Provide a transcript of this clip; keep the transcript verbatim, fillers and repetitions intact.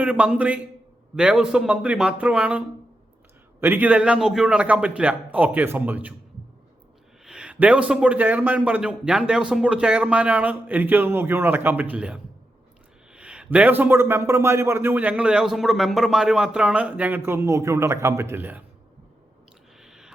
ഒരു മന്ത്രി, ദേവസ്വം മന്ത്രി മാത്രമാണ്, എനിക്കിതെല്ലാം നോക്കിക്കൊണ്ട് നടക്കാൻ പറ്റില്ല. ഓക്കെ, സമ്മതിച്ചു. ദേവസ്വം ബോർഡ് ചെയർമാൻ പറഞ്ഞു, ഞാൻ ദേവസ്വം ബോർഡ് ചെയർമാനാണ്, എനിക്കത് നോക്കിക്കൊണ്ട് നടക്കാൻ പറ്റില്ല. ദേവസ്വം ബോർഡ് മെമ്പർമാർ പറഞ്ഞു, ഞങ്ങൾ ദേവസ്വം ബോർഡ് മെമ്പർമാർ മാത്രമാണ്, ഞങ്ങൾക്കൊന്നും നോക്കിക്കൊണ്ട് നടക്കാൻ പറ്റില്ല.